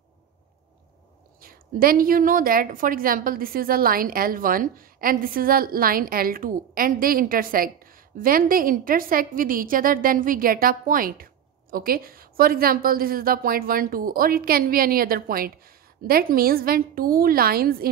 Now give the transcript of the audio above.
Then you know that, for example, this is a line L1 and this is a line L2, and they intersect. When they intersect with each other, then we get a point. Okay, for example, this is the point 1, 2, or it can be any other point. That means when two lines